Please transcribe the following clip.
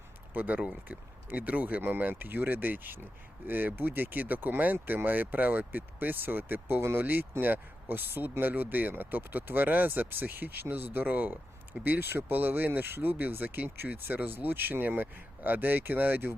Подарунки. І другий момент юридичний. Будь-які документи має право підписувати повнолітня осудна людина, тобто твереза, психічно здорова. Більше половини шлюбів закінчуються розлученнями, а деякі навіть.